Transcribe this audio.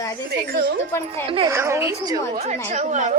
આજે છે મીઠું પણ ખાય, ઓછું મરચું નાખ્યું.